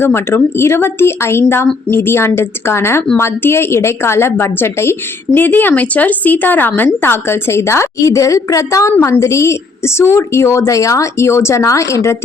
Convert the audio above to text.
மற்றும் 25ஆம் நிதியாண்டிற்கான மத்திய இடைக்கால பட்ஜெட்டை நிதியமைச்சர் சீதாராமன் தாக்கல் செய்தார். இதில் பிரதான் மந்திரி சூர்யோதயா யோஜனா என்ற